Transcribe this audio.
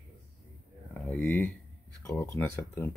Aí, eles colocam nessa tampa.